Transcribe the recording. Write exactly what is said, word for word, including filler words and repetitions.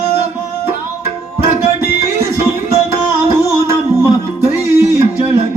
ಪ್ರಕಟಿಸುತ್ತ ನಾವು ನಮ್ಮ ಕೈ ಚಳಕ.